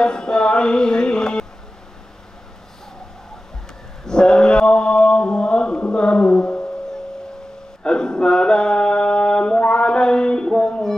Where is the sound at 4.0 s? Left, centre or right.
Centre.